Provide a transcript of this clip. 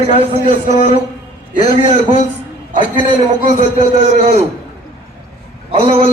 కైవసం చేసుకున్నారు AVR bulls Akkineni ముగ్గురు సత్యనారాయణ గారు అల్లవల్లి.